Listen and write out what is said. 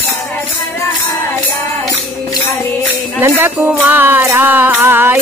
Nanda Kumara.